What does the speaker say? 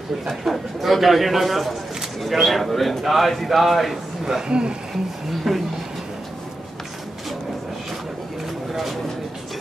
Look out here now, guys. Look out here. Dies, he dies.